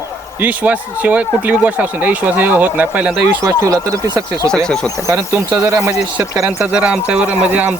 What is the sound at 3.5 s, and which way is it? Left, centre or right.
Speech, right.